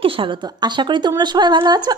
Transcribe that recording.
স্বাগত। আশা করি তোমরা সবাই ভালো আছো।